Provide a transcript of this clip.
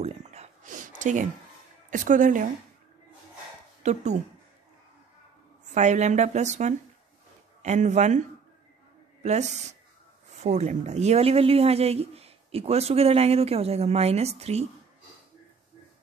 Lambda, ठीक है। इसको इधर ले आओ तो 2 5 lambda plus 1 and 1 plus 4 lambda, ये वाली वैल्यू यहाँ आ जाएगी, इक्वल्स टू के इधर लाएंगे तो क्या हो जाएगा -3।